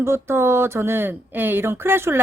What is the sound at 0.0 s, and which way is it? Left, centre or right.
Speech, right.